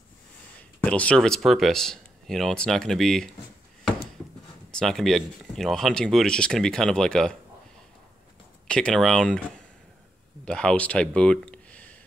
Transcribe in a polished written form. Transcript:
It'll serve its purpose. You know, it's not going to be a, you know, a hunting boot. It's just going to be kind of like a kicking around the house type boot.